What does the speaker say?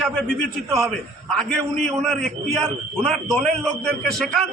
হিসাবে বিবেচিত হবে। আগে উনি ওনার এখতিয়ার ওনার দলের লোকদেরকে শেখান।